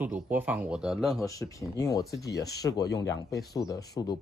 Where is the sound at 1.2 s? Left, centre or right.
Centre.